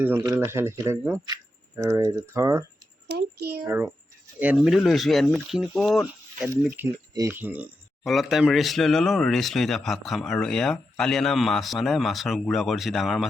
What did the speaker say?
যন্ত্ৰণী লেখা লিখি থাকিব। আৰু এইটো ধৰ। Thank you. আৰু এডমিটো লৈছোঁ। এডমিটখিনি ক'ত? এডমিটখিনি এইখিনি। অলপ টাইম ৰেষ্ট লৈ ল'লোঁ। ৰেষ্ট লৈ এতিয়া ভাত খাম। আৰু এয়া কালি অনা মাছ, মানে মাছৰ গুড়া কৰিছে, ডাঙৰ মাছ।